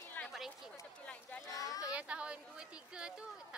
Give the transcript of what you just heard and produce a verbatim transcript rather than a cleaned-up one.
Dapat ranking. Uh, untuk yang tahun dua tiga tu tak.